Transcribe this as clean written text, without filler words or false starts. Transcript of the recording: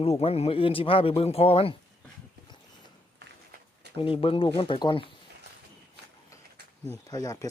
ลูกมัน มื้ออื่นสิพาไปเบิ่งพ่อมัน มื้อนี้เบิ่งลูกมันไปก่อน นี่ทายาทเพชร